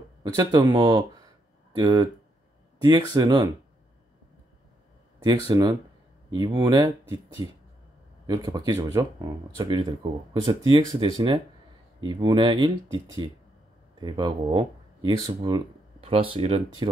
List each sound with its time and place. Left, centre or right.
0.2 s speech: centre
5.5 s speech: centre
8.3 s speech: centre